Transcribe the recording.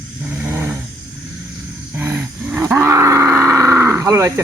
ভালো লাগছে।